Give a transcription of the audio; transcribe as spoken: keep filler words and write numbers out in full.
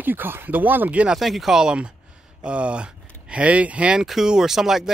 You call the ones I'm getting, I think you call them uh, hey Hanku or something like that.